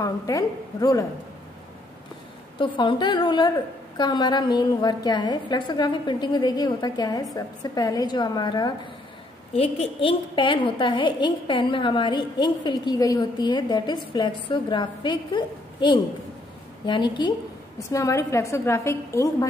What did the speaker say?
Fountain roller. तो fountain roller का हमारा मेन वर्क क्या है? फ्लेक्सोग्राफिक प्रिंटिंग में देखिए होता क्या है, सबसे पहले जो हमारा एक इंक पेन होता है, इंक पेन में हमारी इंक फिल की गई होती है, that is flexographic ink, यानी कि इसमें हमारी फ्लेक्सोग्राफिक इंक।